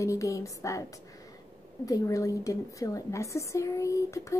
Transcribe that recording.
Mini games that they really didn't feel it necessary to put.